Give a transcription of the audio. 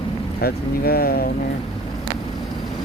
가진이가 오늘.